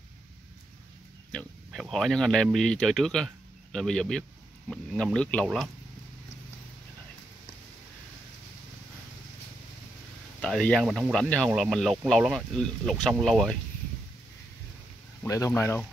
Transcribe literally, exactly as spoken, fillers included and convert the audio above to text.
Học hỏi những anh em đi chơi trước á, rồi bây giờ biết mình ngâm nước lâu lắm. Tại thời gian mình không rảnh chứ không là mình lột lâu lắm, lột xong lâu rồi. Không để tới hôm nay đâu.